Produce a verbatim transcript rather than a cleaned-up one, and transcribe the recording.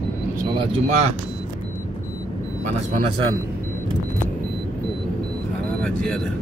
Sholat Jumat panas-panasan. Oh, harara jiada.